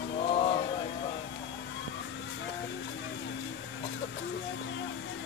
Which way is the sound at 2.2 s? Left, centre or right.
Left.